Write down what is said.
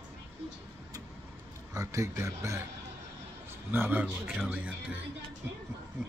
I take that back. It's not Agua Caliente.